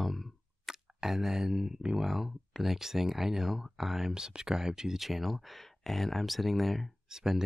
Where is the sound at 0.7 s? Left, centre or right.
Centre.